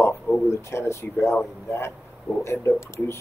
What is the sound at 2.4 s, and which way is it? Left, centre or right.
Speech, left.